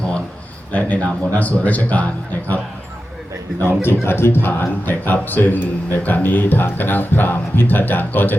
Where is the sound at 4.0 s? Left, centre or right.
Left.